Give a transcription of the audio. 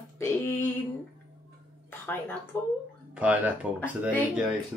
Been pineapple. Pineapple. So there you go. So